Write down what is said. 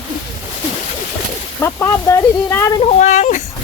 มาป้อมเดินดีๆนะเป็นห่วง